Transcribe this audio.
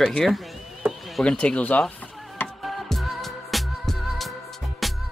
Right here, we're gonna take those off.